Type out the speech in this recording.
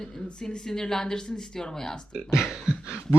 Seni sinirlendirsin istiyorum o yastıklar.